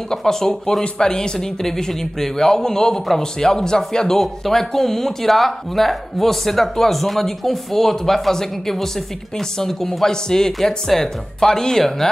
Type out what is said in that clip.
Nunca passou por uma experiência de entrevista de emprego. É algo novo para você, é algo desafiador. Então é comum tirar, né, você da tua zona de conforto, vai fazer com que você fique pensando como vai ser e etc. Faria, né?